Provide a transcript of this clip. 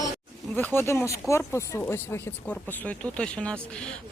Виходимо з корпусу, ось вихід з корпусу, і тут ось у нас.